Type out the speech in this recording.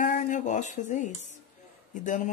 Carne, eu gosto de fazer isso. E dando uma